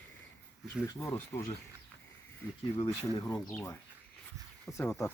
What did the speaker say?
Кішмиш Лорус теж, які величини грон бувають. Оце отак.